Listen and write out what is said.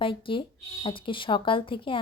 সবাইকে আজকে সকাল থেকে।